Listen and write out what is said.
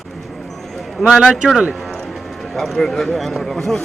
అమ్మా ఇలా చూడాలి.